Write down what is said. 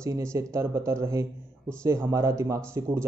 पसीने से तर-बतर रहें, उससे हमारा दिमाग सिकुड़।